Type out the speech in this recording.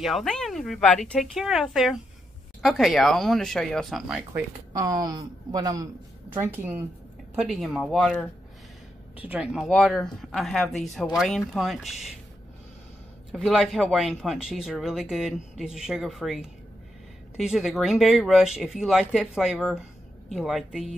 Y'all then, everybody, take care out there. Okay, y'all, I want to show y'all something right quick. What I'm drinking, putting in my water to drink my water, I have these Hawaiian Punch. If you like Hawaiian Punch, these are really good. These are sugar-free. These are the Greenberry Rush. If you like that flavor, you like these.